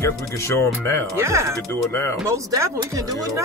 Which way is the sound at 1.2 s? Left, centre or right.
Right.